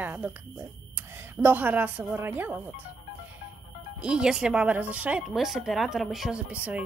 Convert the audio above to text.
Ну, как бы, много раз его роняла, вот. И если мама разрешает, мы с оператором еще записываем.